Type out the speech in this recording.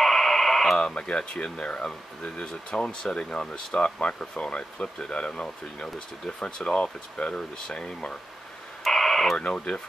I got you in there. There's a tone setting on the stock microphone. I flipped it. I don't know if you noticed a difference at all, if it's better or the same or no difference.